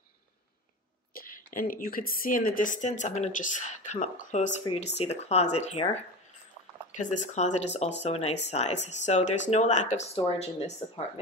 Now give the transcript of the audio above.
And you could see in the distance, I'm going to just come up close for you to see the closet here, because this closet is also a nice size. So there's no lack of storage in this apartment.